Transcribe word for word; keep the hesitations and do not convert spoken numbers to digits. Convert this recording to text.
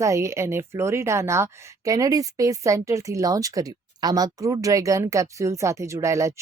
એને ફ્લોરિડાના Kennedy space સેન્ટરથી launch કર્યું. આમાં crew dragon capsule સાથે જોડાયેલા.